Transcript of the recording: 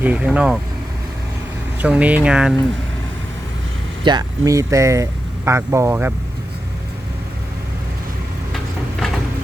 ทีข้างนอก ช่วงนี้งาน จะมีแต่ปากบ่อครับ